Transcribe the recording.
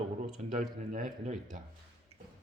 전달되느냐에 달려 있다.